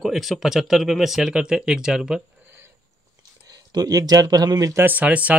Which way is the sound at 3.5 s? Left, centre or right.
Right.